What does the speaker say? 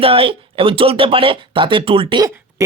হয় এবং চলতে পারে, তাতে টুলটি।